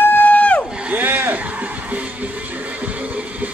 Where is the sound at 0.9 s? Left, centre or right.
Right.